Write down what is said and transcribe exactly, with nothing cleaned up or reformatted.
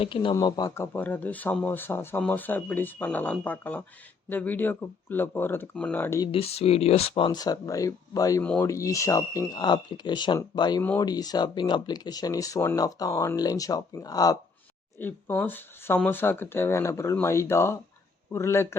இன்றைக்கி நம்ம பார்க்க போகிறது சமோசா. சமோசா எப்படி பண்ணலாம்னு பார்க்கலாம். இந்த வீடியோக்குள்ளே போகிறதுக்கு முன்னாடி this video sponsor by Buy Mode e shopping application. Buy Mode e shopping application is one of the online shopping app. இப்போ சமோசாவுக்கு தேவையான பொருள் மைதா, உருளைக்கிழங்கு.